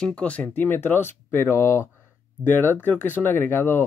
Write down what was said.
5 centímetros, pero de verdad creo que es un agregado.